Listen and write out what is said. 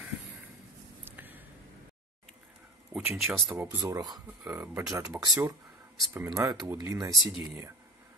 Очень часто в обзорах Bajaj Boxer вспоминают его длинное сиденье.